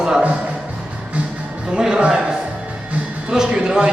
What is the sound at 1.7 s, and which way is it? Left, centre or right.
Music, centre.